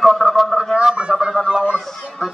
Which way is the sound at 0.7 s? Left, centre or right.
Right.